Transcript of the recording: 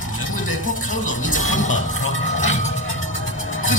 และเมื่อใดพวกเขาเหล่านี้จะพ้นบาปเคราะห์